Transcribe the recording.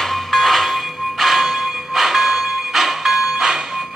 (no speech)